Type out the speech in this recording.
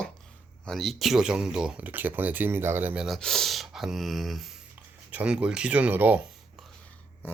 한 2kg 정도 이렇게 보내드립니다. 그러면은 한 전골 기준으로.